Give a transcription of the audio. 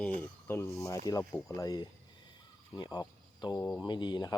ต้นไม้ที่เราปลูกอะไร นี่ออกโตไม่ดีนะครับ